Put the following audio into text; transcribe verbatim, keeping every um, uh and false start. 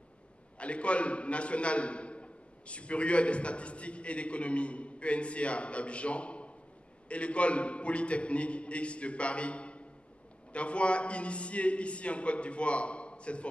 À l'École nationale supérieure des statistiques et d'économie E N C A d'Abidjan et l'École polytechnique X de Paris d'avoir initié ici en Côte d'Ivoire cette formation.